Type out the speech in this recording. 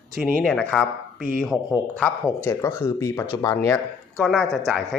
ทีนี้เนี่ยนะครับปี 66/67 ก็คือปีปัจจุบันเนี้ยก็น่าจะจ่าย